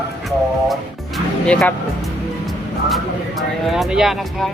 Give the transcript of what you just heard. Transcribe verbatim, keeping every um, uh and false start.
นี่ครับ เอ่ออนุญาตนะครับ